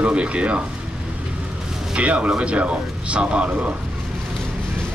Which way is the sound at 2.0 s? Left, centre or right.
Right.